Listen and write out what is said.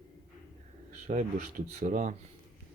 Шайби, штуцера.